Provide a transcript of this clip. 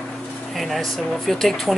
And I said, well, if you'll take 20.